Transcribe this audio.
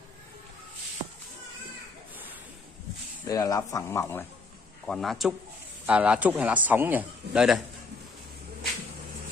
Đây là lá phẳng mỏng này. Còn lá trúc, lá trúc hay lá sóng nhỉ? Đây đây.